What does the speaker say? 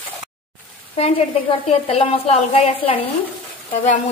Friends, ଏଠି ଦେଖିପାରୁଥିବେ, ତେଲ ମସଲା ଅଲଗା ହେଇ ଆସିଲାଣି। ତ ଏବେ ମୁଁ